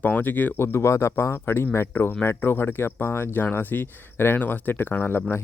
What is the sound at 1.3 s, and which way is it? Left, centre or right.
Speech, left.